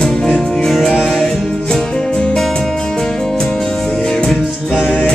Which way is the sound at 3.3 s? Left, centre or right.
Centre.